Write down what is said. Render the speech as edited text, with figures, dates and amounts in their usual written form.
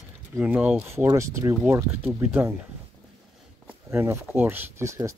You know, forestry work to be done. And of course, this has